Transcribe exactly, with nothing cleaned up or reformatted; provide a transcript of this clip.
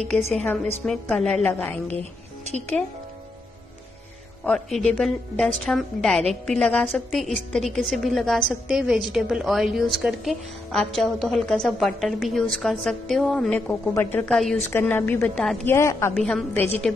तरीके से हम इसमें कलर लगाएंगे, ठीक है। और एडिबल डस्ट हम डायरेक्ट भी लगा सकते हैं, इस तरीके से भी लगा सकते हैं vegetable oil use करके। आप चाहो तो हल्का सा बटर भी यूज़ कर सकते हो। हमने कोको बटर का यूज़ करना भी बता दिया है। अभी हम वेजिटेबल।